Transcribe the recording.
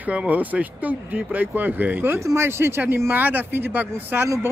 Chama vocês tudinho pra ir com a gente. Quanto mais gente animada a fim de bagunçar no bom.